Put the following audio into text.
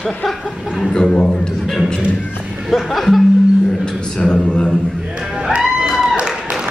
We go walk into the country. We went to a 7-Eleven.